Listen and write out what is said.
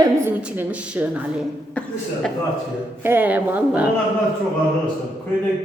Evimizin içinin ışığını Ali. Dışarı bahçeye. He vallahi. Olanaklar çok arkadaşlar. Köyde.